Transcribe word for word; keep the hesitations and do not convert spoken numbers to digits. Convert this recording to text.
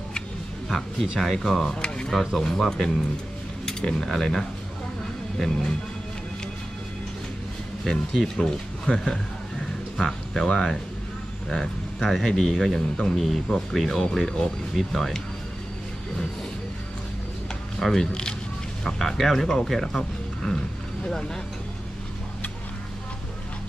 ผักที่ใช้ก็ก็สมว่าเป็นเป็นอะไรนะ เป็น เป็นที่ปลูก ผักแต่ว่าเอ่อถ้าให้ดีก็ยังต้องมีพวก green oak red oak อีกนิดหน่อยอืมก็มีผักกาดแก้วนี้ก็โอเคแล้วครับ อืม อร่อยมาก